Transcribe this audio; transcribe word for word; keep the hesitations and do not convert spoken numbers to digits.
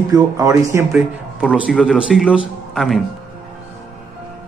Ahora y siempre, por los siglos de los siglos. Amén.